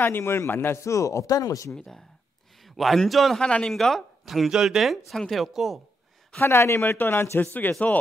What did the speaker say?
하나님을 만날 수 없다는 것입니다. 완전 하나님과 단절된 상태였고 하나님을 떠난 죄 속에서.